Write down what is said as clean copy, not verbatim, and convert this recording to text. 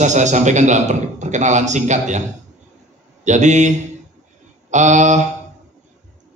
Saya sampaikan dalam perkenalan singkat ya. Jadi